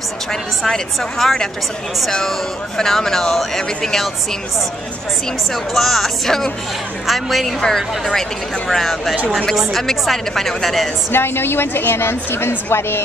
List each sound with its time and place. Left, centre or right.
0.3 s speech: centre
5.5 s a woman's voice: centre
7.6 s a woman's voice: centre
11.1 s a woman's voice: left